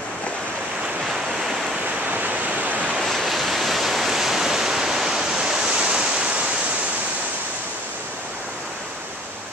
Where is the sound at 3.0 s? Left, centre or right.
Centre; by 6.5 s right.